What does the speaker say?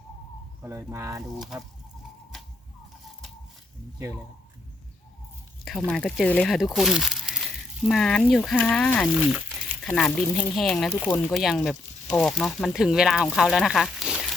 ก็เลยมาดูครับ เจอแล้วครับ เข้ามาก็เจอเลยค่ะทุกคนหมานอยู่ค่ะนี่ ขนาดดินแห้งๆนะทุกคนก็ยังแบบออกเนาะมันถึงเวลาของเขาแล้วนะคะ